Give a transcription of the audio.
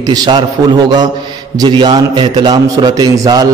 इंतिशार फूल होगा, जिरियान, एहतलाम, सूरत इंजाल।